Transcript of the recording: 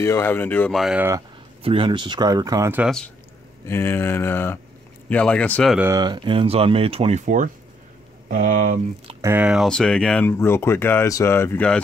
Video having to do with my 300 subscriber contest, and yeah, like I said, ends on May 24th. And I'll say again real quick, guys, if you guys